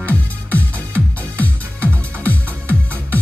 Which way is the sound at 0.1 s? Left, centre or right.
Left.